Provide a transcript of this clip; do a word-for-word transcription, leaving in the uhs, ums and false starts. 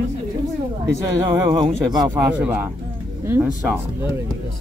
你这会洪水爆发是吧？很少。